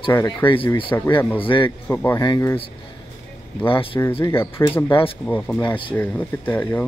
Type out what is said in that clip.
So I had a crazy restock. We have mosaic football hangers, blasters. We got Prism basketball from last year. Look at that, yo.